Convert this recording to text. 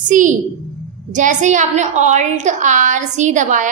जैसे ही आपने Alt R C दबाया।